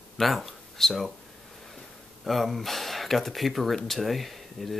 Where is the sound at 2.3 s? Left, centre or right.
Centre.